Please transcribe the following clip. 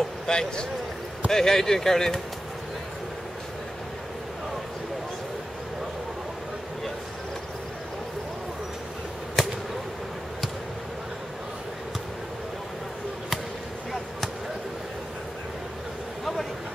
Thanks. Hey, how you doing, Carolina?